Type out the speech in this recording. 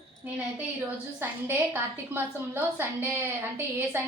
నేనైతే ఈరోజు సండే, కార్తీక మాసంలో సండే అంటే ఏ సండే.